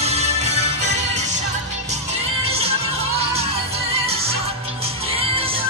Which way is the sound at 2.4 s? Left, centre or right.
Centre.